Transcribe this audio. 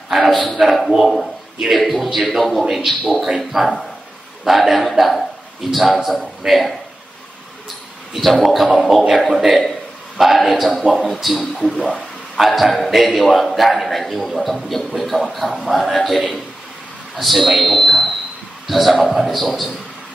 Anafunga na kuomba. Ile punje ndogo umeichukua ukaipanda, baada ya muda itaanza kumea, itakuwa kama mboga ya kondeni, baada itakuwa mti mkubwa, hata ndege wa angani na nyuni watakuja kuweka makao. Maana yake nini? Asema inuka, tazama pande zote.